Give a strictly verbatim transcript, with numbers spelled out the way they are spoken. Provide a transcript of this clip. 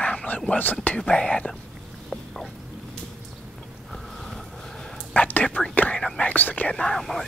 Omelet wasn't too bad. A different kind of Mexican omelet.